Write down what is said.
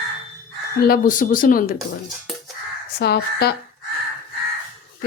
நல்லா புசு புசுன்னு வந்திருக்கு பாருங்க, சாஃப்டாக.